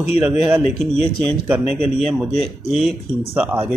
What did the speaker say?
ही लगेगा, लेकिन ये चेंज करने के लिए मुझे एक हिस्सा आगे।